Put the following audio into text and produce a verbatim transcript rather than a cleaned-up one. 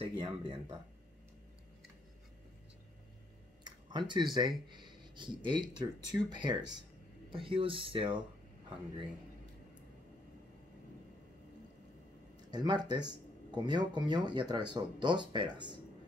Seguía hambrienta. On Tuesday, he ate through two pears, but he was still hungry. El martes, comió, comió y atravesó dos peras.